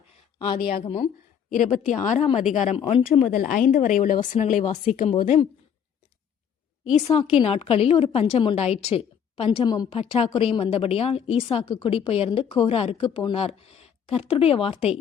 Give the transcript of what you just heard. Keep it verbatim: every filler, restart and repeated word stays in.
ஆதியாகமம் இருபத்தி ஆறாம் அதிகாரம் ஒன்று முதல் ஐந்து வரை உள்ள வசனங்களை வாசிக்கும் போது, ஈசாக்கின் நாட்களில் ஒரு பஞ்சம் உண்டாயிற்று. பஞ்சமும் பற்றாக்குறையும் வந்தபடியால் ஈசாக்கு குடிபெயர்ந்து கோராருக்கு போனார். கர்த்தருடைய வார்த்தை.